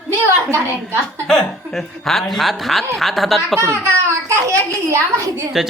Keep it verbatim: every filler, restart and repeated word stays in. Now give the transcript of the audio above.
मी ओळखा का? हात हात हात हात हातात पकडून. माका- माका हे की या माहिती. त्याच्या.